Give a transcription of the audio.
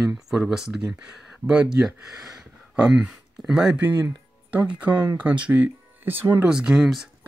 For the rest of the game. But yeah, in my opinion, Donkey Kong Country, it's one of those games.